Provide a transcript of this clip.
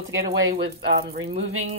To get away with removing.